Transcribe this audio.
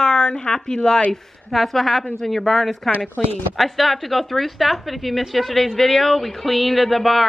Barn, happy life. That's what happens when your barn is kind of clean. I still have to go through stuff, but if you missed yesterday's video, we cleaned the barn.